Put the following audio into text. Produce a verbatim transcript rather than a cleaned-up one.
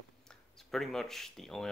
It's pretty much the only